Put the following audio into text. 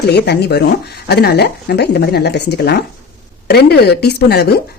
தண்ணி வரும். அதனால நம்ம இந்த மாதிரி நல்லா பிசைஞ்சுக்கலாம். 2 டீஸ்பூன் அளவு.